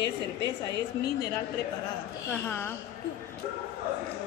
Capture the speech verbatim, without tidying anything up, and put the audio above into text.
Es cerveza, es mineral preparada. Ajá.